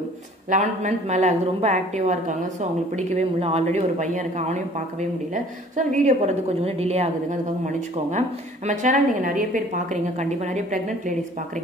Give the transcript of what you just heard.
11th month மேலே ஆகுது, ரொம்ப ஆக்டிவாக இருக்காங்க. ஸோ அவங்களுக்கு பிடிக்கவே முடியல. ஆல்ரெடி ஒரு பையன் இருக்கான், அவனையும் பார்க்கவே முடியல. ஸோ அந்த வீடியோ போடுறது கொஞ்சம் கொஞ்சம் டிலே ஆகுதுங்க, அதுக்காக மன்னிச்சுக்கோங்க. நம்ம சேனல் நீங்கள் நிறைய பேர் பார்க்குறீங்க, கண்டிப்பாக நிறைய ப்ரெக்னென்ட் லேடிஸ் பார்க்குறீங்க.